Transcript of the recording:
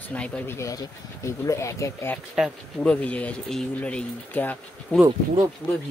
Sniper ভিজে গেছে, এইগুলো এক এক একটা পুরো ভিজে গেছে, এইগুলোর এইটা পুরো পুরো পুরো।